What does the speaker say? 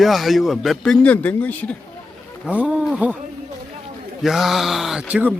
야, 이거 몇백 년 된 것이래. 어허. 야, 지금.